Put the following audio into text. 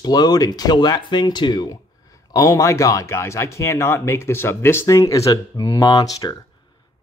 Explode and kill that thing too. Oh my god, guys, I cannot make this up. This thing is a monster.